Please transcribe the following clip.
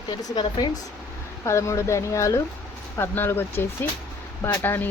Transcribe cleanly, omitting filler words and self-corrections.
తెలుసు కదా ఫ్రెండ్స్. 13 ధనియాలు, 14 వచ్చేసి బఠానీ.